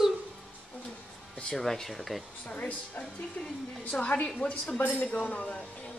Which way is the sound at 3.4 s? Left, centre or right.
Left.